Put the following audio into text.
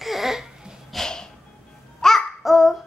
Uh-oh.